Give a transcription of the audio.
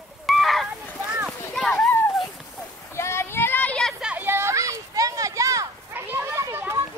Y a Daniela y a David, venga ya.